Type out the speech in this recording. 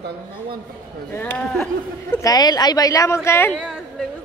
Gael, ahí bailamos, Gael.